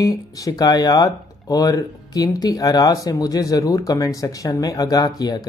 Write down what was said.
शिकायत और कीमती आरा से मुझे ज़रूर कमेंट सेक्शन में आगाह किया करें।